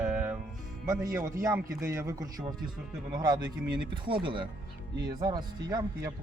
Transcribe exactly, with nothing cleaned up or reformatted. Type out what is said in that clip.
В мене є от ямки, де я викорчував ті сорти винограду, які мені не підходили. І зараз в ті ямки я